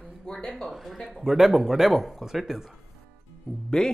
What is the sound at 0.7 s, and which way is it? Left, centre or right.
Speech, centre.